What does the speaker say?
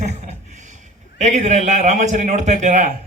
ಹೇಗಿದ್ದೀರಾ ಎಲ್ಲ? ರಾಮಾಚಾರಿ ನೋಡ್ತಾ ಇದ್ದೀರಾ?